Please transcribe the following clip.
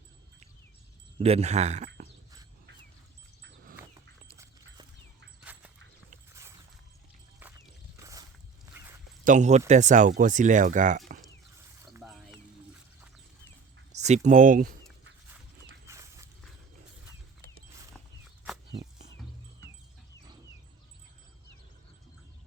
เดือน 5 ต้องหดแต่เช้ากว่าสิแล้วก็ สบายดี 10 โมง